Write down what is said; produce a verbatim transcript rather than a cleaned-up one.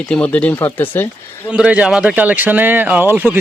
ইতিমধ্যে ডিম ফাটতেছে। বন্ধুরা, এই যে আমাদের কালেকশনে অল্প।